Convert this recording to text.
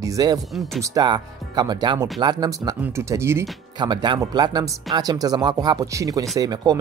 Deserve mtu star kama Diamond Platnumz na mtu tajiri kama Diamond Platnumz? Acha mtazamo wako hapo chini kwenye sehemu ya comment.